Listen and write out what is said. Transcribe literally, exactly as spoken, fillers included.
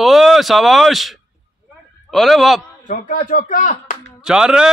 ओ शाबाश, अरे वाह, चौका चौका, चार।